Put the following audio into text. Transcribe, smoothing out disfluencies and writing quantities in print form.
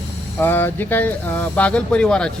जे काय बागल परिवाराची.